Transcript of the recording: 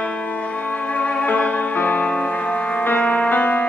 (no speech)